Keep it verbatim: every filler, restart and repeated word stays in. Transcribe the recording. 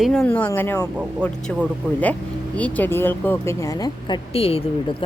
അതിനൊന്നും അങ്ങനെ ഒടിച്ചു കൊടുക്കില്ല. ഈ ചെടികൾക്കൊക്കെ ഞാൻ കട്ട് ചെയ്ത് വിടും.